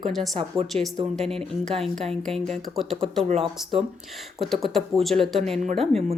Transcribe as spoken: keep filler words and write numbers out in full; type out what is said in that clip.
కొంచెం సపోర్ట్ చేస్తూ ఉంటే నేను ఇంకా ఇంకా ఇంకా ఇంకా ఇంకా కొత్త కొత్త వ్లాగ్స్తో, కొత్త కొత్త పూజలతో నేను కూడా మీ ముందు.